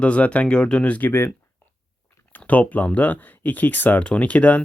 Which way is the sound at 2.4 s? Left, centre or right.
Left.